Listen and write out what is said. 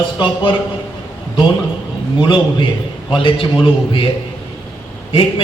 बस स्टॉपवर दोन मुलं उभी आहेत, कॉलेजची मुलं उभी आहेत. एक.